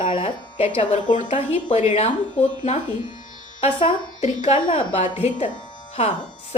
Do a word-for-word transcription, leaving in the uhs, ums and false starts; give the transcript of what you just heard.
काळात त्याच्यावर कोणताही परिणाम होत नाही, असा त्रिकाला बाधित हा.